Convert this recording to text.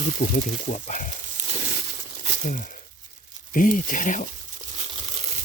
ที่ปลูกไม่ถึงขวบอ่ะ เอ้ยเจอแล้ว